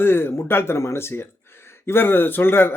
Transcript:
முட்டாள்தனமான செயல். இவர் சொல்றார்.